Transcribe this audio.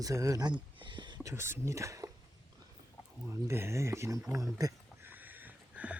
선선하니 좋습니다. 봉황대, 여기는 봉황대.